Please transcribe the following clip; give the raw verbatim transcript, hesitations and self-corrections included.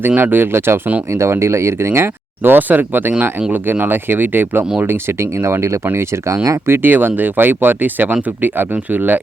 பார்த்தீங்கன்னா dual clutch ஆப்ஷனும் இந்த வண்டியில் இருக்குதுங்க. டோசருக்கு பார்த்தீங்கன்னா உங்களுக்கு நல்லா ஹெவி டைப்பில் மோல்டிங் செட்டிங் இந்த வண்டியில் பண்ணி வச்சிருக்காங்க. பிடிஏ வந்து five forty seven fifty R P M ஸ்பீடில்.